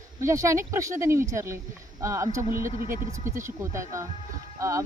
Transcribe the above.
म्हणजे असे अनेक प्रश्न त्यांनी विचारले. आमच्या मुलीला तुम्ही काहीतरी चुकीचं शिकवताय का?